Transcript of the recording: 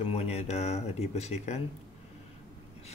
Semuanya dah dibersihkan.